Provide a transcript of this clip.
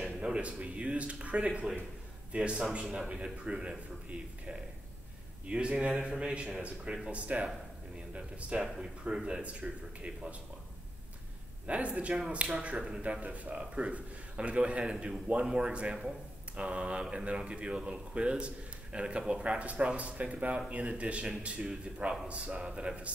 Notice we used critically the assumption that we had proven it for P of k. Using that information as a critical step in the inductive step, we proved that it's true for k plus 1. That is the general structure of an inductive proof. I'm going to go ahead and do one more example, and then I'll give you a little quiz and a couple of practice problems to think about in addition to the problems that I've